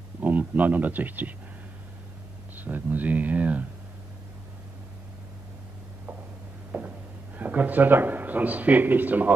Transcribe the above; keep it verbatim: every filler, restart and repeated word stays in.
Um neunhundertsechzig. Zeigen Sie her. Gott sei Dank, sonst fehlt nichts im Haus.